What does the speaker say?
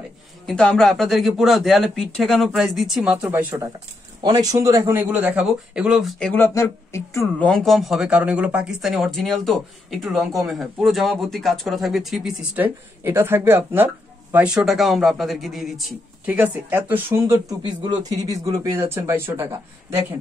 কিন্তু আমরা আপনাদেরকে পুরো দেয়ালে পিঠ ঠেকানো প্রাইস দিচ্ছি মাত্র 2200 টাকা। অনেক সুন্দর। এখন এগুলো দেখাবো, এগুলো আপনার একটু লং কম হবে, কারণ এগুলো পাকিস্তানি অরিজিনাল তো একটু লং কমে হয়। পুরো জামা ভর্তি কাজ করা থাকবে, three piece style. এটা থাকবে আপনার 2200 টাকা, আমরা আপনাদেরকে দিয়ে দিচ্ছি, ঠিক আছে? এত সুন্দর টু পিস গুলো, থ্রি পিস গুলো পেয়ে যাচ্ছেন 2200 টাকা। দেখেন।